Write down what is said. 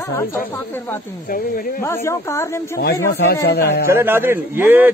बस। चले नाज़रीन, ये।